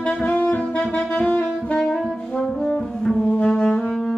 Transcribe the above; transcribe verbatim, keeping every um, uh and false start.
(no speech)